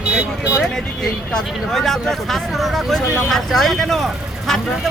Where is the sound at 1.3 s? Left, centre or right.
Centre.